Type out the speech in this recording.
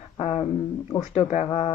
Өөртөө байгаа.